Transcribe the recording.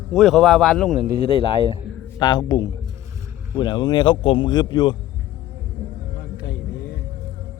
อุ้ย เขาว่าหว่านลงนั่นสิได้หลายนะ ปลาผักบุ้ง พู้นน่ะ เบิ่งเนี่ยเขากลมกึบอยู่ หว่านไกลเด้